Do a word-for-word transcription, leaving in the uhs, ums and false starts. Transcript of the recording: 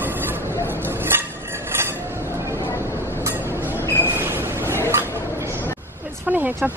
It's funny here because I've